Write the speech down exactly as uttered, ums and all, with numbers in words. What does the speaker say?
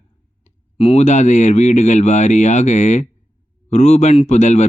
மூதாதையர் வீடுகள் வாரியாக ரூபன் புதல்வர்.